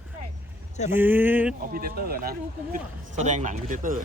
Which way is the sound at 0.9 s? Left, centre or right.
Centre.